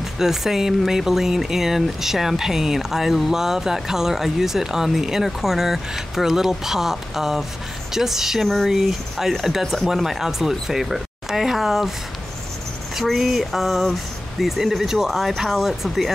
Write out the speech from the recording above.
The same Maybelline in Champagne. I love that color. I use it on the inner corner for a little pop of just shimmery. That's one of my absolute favorites. I have three of these individual eye palettes of the